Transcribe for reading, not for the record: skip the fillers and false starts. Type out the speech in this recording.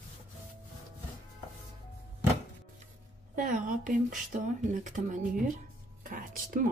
Dhe e hapim kështu në këtë mënyrë, kaq të.